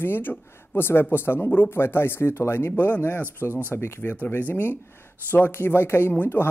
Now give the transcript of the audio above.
Vídeo, você vai postar num grupo, vai estar escrito lá Iniban, né? As pessoas vão saber que veio através de mim, só que vai cair muito rápido.